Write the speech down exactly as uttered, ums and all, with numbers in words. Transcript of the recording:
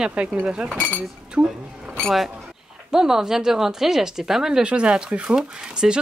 Après avec mes achats, je pense que j'ai tout. Ouais. Bon bah on vient de rentrer, j'ai acheté pas mal de choses à la Truffaut. C'est des choses